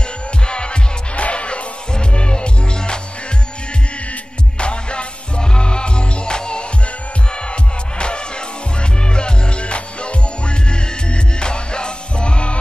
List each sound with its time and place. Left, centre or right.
0.5 s music: left
4.1 s music: left
8.0 s music: left